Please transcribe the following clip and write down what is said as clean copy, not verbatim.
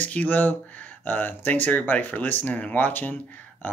Kilo. Thanks everybody for listening and watching.